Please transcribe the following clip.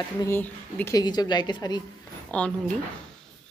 में ही दिखेगी जब लाइटें सारी ऑन होंगी।